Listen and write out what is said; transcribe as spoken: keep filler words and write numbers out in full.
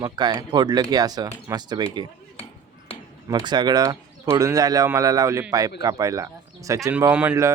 मग काय, फोडलं की असं मस्तपैकी. मग सगळं फोडून झाल्यावर मला लावले पाईप कापायला. सचिन भाऊ म्हणलं.